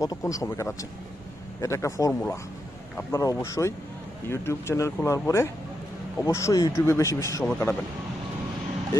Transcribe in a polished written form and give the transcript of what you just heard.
কতক্ষণ সময় কাটাচ্ছেন, এটা একটা ফর্মুলা। আপনারা অবশ্যই ইউটিউব চ্যানেল খোলার পরে অবশ্যই ইউটিউবে বেশি বেশি সময় কাটাবেন।